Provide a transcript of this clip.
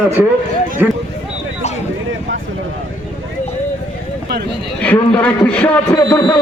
আছে। সুন্দর একটি শট ছিল।